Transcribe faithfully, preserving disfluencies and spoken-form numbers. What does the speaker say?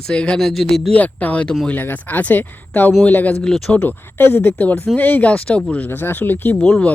এখানে যদি দুই একটা হয়তো মহিলা গাছ আছে, তাও মহিলা গাছগুলো ছোট। এই যে দেখতে পাচ্ছেন এই গাছটাও পুরুষ গাছ। আসলে কি বলবো।